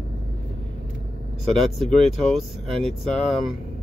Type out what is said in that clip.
So that's the Great House, and it's